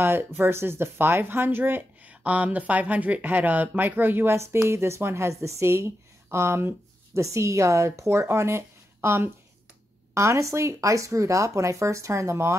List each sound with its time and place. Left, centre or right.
0.0 s speech: right